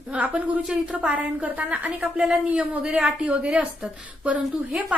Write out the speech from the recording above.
आपण गुरुचरित्र पारायण करताना अनेक आपल्याला नियम वगैरे, अटी वगैरे असतात, परंतु हे